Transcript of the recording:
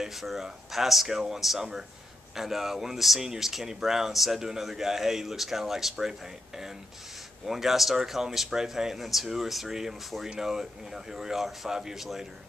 For Pascal one summer, and one of the seniors, Kenny Brown, said to another guy, "Hey, he looks kind of like Spraypaint." And one guy started calling me Spray Paint, and then two or three, and before you know it, here we are 5 years later.